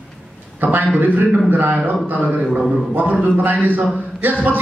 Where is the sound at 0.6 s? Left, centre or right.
Right.